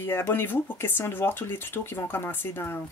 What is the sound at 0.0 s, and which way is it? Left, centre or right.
Speech, left.